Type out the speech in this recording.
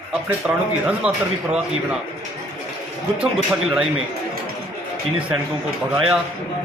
अपने प्राणों की रंज मात्र भी परवाह किए बिना गुत्थम गुत्था की लड़ाई में चीनी सैनिकों को भगाया।